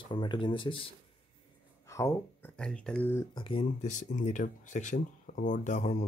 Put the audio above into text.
Spermatogenesis. How? I'll tell again this in later section about the hormone.